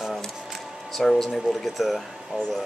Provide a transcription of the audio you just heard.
Sorry I wasn't able to get all the